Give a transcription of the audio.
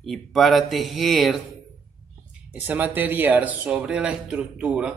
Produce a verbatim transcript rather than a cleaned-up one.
Y para tejer ese material sobre la estructura.